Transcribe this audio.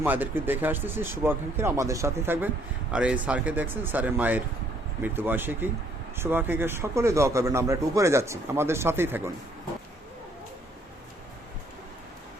মায়েদেরকে দেখে আসতেছি। শুভাকাঙ্ক্ষীরা আমাদের সাথে থাকবেন। আর এই স্যারকে দেখছেন, স্যারের মায়ের মৃত্যুবার্ষিকী। শুভাকাঙ্ক্ষীরা সকলে দোয়া করবেন। আমরা একটু উপরে যাচ্ছি, আমাদের সাথেই থাকুন।